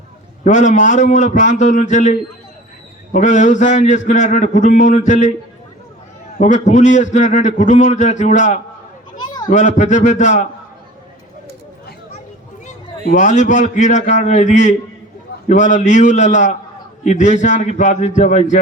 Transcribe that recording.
ఇవాళ మారుమూల ప్రాంతం నుంచి వెళ్ళి, ఒక వ్యవసాయం చేసుకునేటువంటి కుటుంబం నుంచి వెళ్ళి, ఒక కూలీ చేసుకునేటువంటి కుటుంబం నుంచి వచ్చి కూడా ఇవాళ పెద్ద పెద్ద వాలీబాల్ క్రీడాకారులు ఎదిగి ఇవాళ లీగులలో ఈ దేశానికి ప్రాతినిధ్యం వహించారు.